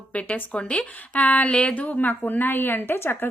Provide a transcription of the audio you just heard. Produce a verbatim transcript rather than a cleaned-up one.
పెట్టేసుకోండి. లేదు మాకు ఉన్నాయి అంటే చక్కగా.